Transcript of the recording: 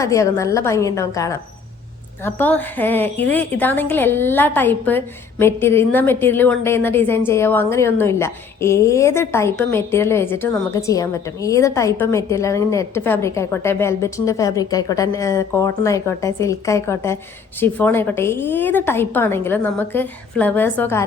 മതിയാകും, നല്ല ഭംഗിയുണ്ടാവും കാണാം. അപ്പോൾ ഇതാണെങ്കിൽ എല്ലാ ടൈപ്പ് മെറ്റീരിയൽ, ഇന്ന മെറ്റീരിയൽ കൊണ്ട് ഇന്ന ഡിസൈൻ ചെയ്യാവോ അങ്ങനെയൊന്നുമില്ല. ഏത് ടൈപ്പ് മെറ്റീരിയൽ വെച്ചിട്ട് നമുക്ക് ചെയ്യാൻ പറ്റും. ഏത് ടൈപ്പ് മെറ്റീരിയൽ ആണെങ്കിൽ നെറ്റ് ഫാബ്രിക് ആയിക്കോട്ടെ, വെൽവെറ്റിന്റെ ഫാബ്രിക് ആയിക്കോട്ടെ, കോട്ടൺ ആയിക്കോട്ടെ, സിൽക്ക് ആയിക്കോട്ടെ, ഷിഫോൺ ആയിക്കോട്ടെ, ഏത് ടൈപ്പാണെങ്കിലും നമുക്ക് ഫ്ലവേഴ്സോ